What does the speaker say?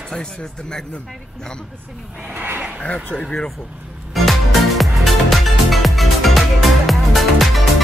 Tasted the Magnum. Yum. Absolutely beautiful.